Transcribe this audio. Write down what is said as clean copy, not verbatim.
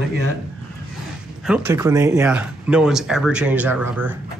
It yet. I don't think when they, yeah, no one's ever changed that rubber.